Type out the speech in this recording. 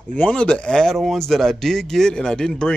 One of the add-ons that I did get, and I didn't bring